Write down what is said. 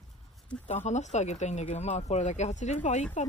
一旦離してあげたいんだけど、まあこれだけ走れればいいか。